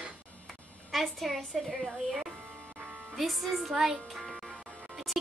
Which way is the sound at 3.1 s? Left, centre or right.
Centre.